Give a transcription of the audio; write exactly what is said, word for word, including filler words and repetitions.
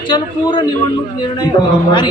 अचलपूर निवडणूक निर्णय अधिकारी.